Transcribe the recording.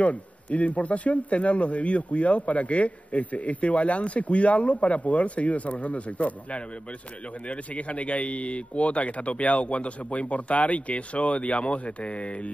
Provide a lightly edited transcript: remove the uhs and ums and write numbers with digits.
Y la importación, tener los debidos cuidados para que este balance, cuidarlo para poder seguir desarrollando el sector, ¿no? Claro, pero por eso los vendedores se quejan de que hay cuota, que está topeado cuánto se puede importar y que eso, digamos,